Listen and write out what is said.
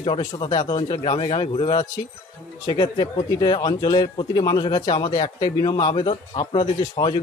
জটেশ্বর তথা এত অঞ্চলে গ্রামে গ্রামে ঘুরে বেড়াচ্ছি। সেক্ষেত্রে প্রতিটা অঞ্চলের প্রতিটি মানুষের কাছে আমাদের একটাই বিনম্র আবেদন, আপনাদের যে সহযোগিতা।